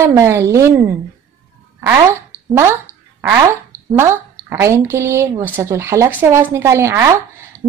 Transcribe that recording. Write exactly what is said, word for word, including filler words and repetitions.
अमलिन, आ म आ म, ऐन के लिए वसतुल हलक से आवाज़ निकालें। आ।